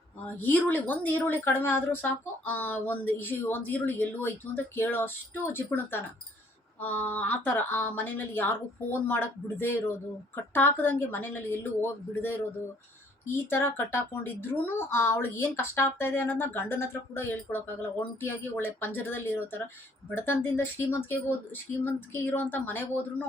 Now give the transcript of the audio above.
ಈರುಳ್ಳಿ, ಒಂದು ಈರುಳ್ಳಿ ಕಡಿಮೆ ಆದರೂ ಸಾಕು, ಒಂದು ಈರುಳ್ಳಿ ಎಲ್ಲಿ ಹೋಯ್ತು ಅಂತ ಕೇಳೋ ಅಷ್ಟು ಜಿಪುಣತನ. ಆ ಥರ ಆ ಮನೆಯಲ್ಲಿ ಯಾರಿಗೂ ಫೋನ್ ಮಾಡೋಕೆ ಬಿಡದೇ ಇರೋದು, ಕಟ್ಟಾಕ್ದಂಗೆ ಮನೆಯಲ್ಲಿ ಎಲ್ಲೂ ಹೋಗಕ್ಕೆ ಬಿಡದೇ ಇರೋದು. ಈ ಥರ ಕಟ್ಟಾಕೊಂಡಿದ್ರೂ ಅವ್ಳಿಗೆ ಏನು ಕಷ್ಟ ಆಗ್ತಾಯಿದೆ ಅನ್ನೋದನ್ನ ಗಂಡನ ಹತ್ರ ಕೂಡ ಹೇಳ್ಕೊಳಕ್ಕಾಗಲ್ಲ. ಒಂಟಿಯಾಗಿ ಒಳ್ಳೆ ಪಂಜರದಲ್ಲಿರೋ ಥರ. ಬಡತನದಿಂದ ಶ್ರೀಮಂತಿಕೆ ಇರೋವಂಥ ಮನೆಗೆ ಹೋದ್ರೂ.